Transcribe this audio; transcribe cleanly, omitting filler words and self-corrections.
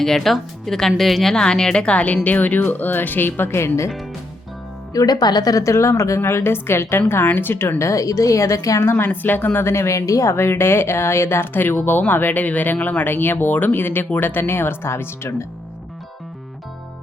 കേട്ടോ. ഇത് കണ്ടു കഴിഞ്ഞാൽ ആനയുടെ കാലിന്റെ ഒരു ഷേപ്പൊക്കെ ഉണ്ട്. ഇവിടെ പലതരത്തിലുള്ള മൃഗങ്ങളുടെ സ്കെൽട്ടൺ കാണിച്ചിട്ടുണ്ട്. ഇത് ഏതൊക്കെയാണെന്ന് മനസ്സിലാക്കുന്നതിന് വേണ്ടി അവയുടെ യഥാർത്ഥ രൂപവും അവയുടെ വിവരങ്ങളും അടങ്ങിയ ബോർഡും ഇതിന്റെ കൂടെ തന്നെ അവർ സ്ഥാപിച്ചിട്ടുണ്ട്.